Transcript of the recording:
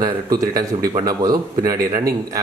2-3 times இப்படி பண்ணால் போதும். பின்னாடி ரன்னிங்.